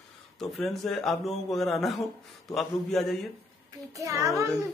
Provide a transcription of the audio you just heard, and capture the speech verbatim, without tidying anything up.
तो फ्रेंड्स आप लोगों को अगर आना हो तो आप लोग भी आ जाइए। और।